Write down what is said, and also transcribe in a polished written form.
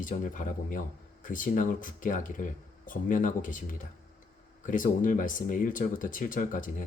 비전을 바라보며 그 신앙을 굳게 하기를 권면하고 계십니다. 그래서 오늘 말씀의 1절부터 7절까지는